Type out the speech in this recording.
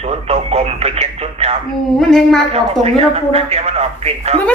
0 ตัวกลมไปเขียน 03 มันแฮงมากออกตรงอยู่เนาะปู่เนาะ เดี๋ยวมันออกปิ่นทอง